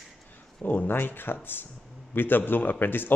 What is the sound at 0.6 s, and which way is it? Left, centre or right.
A man's voice, left.